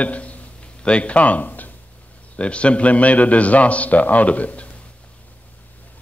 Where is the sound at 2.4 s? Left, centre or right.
Left.